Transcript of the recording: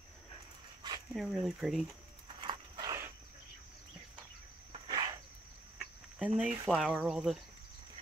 They're really pretty. And they flower all the